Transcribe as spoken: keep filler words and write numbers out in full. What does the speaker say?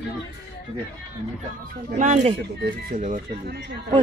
Mande. Porque eso se le va a salir. Pues.